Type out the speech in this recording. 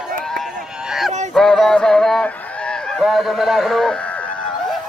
واه واه واه واه واه جو ملاکڙو.